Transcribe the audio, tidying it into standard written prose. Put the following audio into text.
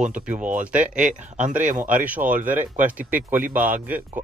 Più volte e andremo a risolvere questi piccoli bug.